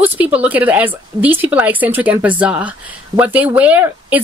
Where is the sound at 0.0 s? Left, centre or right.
Centre.